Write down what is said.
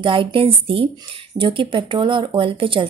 Guidance दी, जो कि petrol और ऑयल पे चलती।